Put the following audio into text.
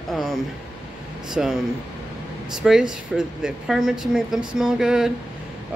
Some sprays for the apartment to make them smell good.